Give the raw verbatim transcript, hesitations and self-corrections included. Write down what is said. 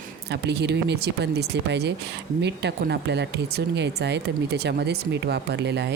आपली हिरवी मिरची पण दिसली पाहिजे. मीठ टाकून आपल्याला ठेचून घ्यायचं आहे, तर मी त्याच्यामध्येच मीठ वापरलेलं आहे.